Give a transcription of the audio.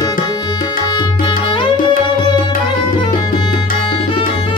(no speech)